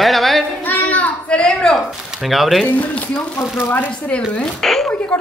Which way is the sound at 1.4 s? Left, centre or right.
Centre.